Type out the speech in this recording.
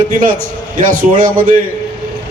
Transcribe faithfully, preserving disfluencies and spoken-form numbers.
पद्धतीनंच या सोहळ्यामध्ये.